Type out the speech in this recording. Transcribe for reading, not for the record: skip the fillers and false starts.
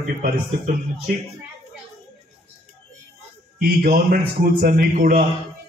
పరిస్థితుల నుంచి ఈ గవర్నమెంట్ స్కూల్స్ అన్నీ కూడా.